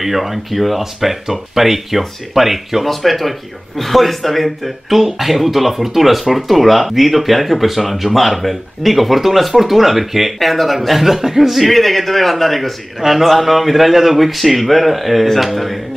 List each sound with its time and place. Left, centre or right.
0.0 s speech: centre
1.2 s speech: centre